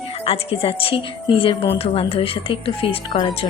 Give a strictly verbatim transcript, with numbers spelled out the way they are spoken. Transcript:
আজকে যাচ্ছি নিজের বন্ধু বান্ধবের সাথে একটু ফিস্ট করার জন্য।